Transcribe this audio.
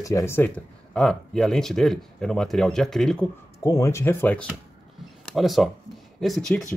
Aqui é a receita. Ah, e a lente dele é no material de acrílico com antirreflexo. Olha só, esse ticket.